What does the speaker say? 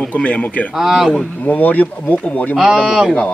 Mũkũmĩamũkĩra? Mũkũmorie mũgũnda mũhĩrĩga.